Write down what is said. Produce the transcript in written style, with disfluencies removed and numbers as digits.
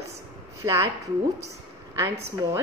Flat roofs and small.